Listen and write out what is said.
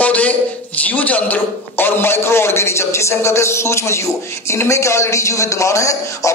पौधे, जीव जंतु और माइक्रो ऑर्गेनिज्म जिसे हम कहते हैं सूक्ष्म जीव, इनमें क्या ऑलरेडी जीव विद्यमान है।